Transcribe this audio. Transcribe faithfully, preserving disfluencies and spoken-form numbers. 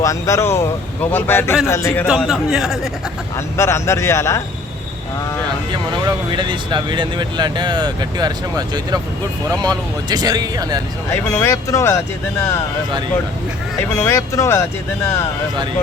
అందరూ గోపాల్ భాయ్ tea stall దగ్గర అందరు అందరు చేయాలా? ఆ, అందుకే మనం కూడా ఒక వీడియో తీసిన. ఆ వీడియో ఎందుకు పెట్టాలంటే గట్టిగా అరిచినాం కదా, Chaitanya food court forum mall వచ్చేసరి అని అరిచినాం. ఇప్పుడు నువ్వే చెప్తున్నావు కదా చైతన్య. Sorry. ఇప్పుడు నువ్వే చెప్తున్నావు కదా చైతన్య. సారీ.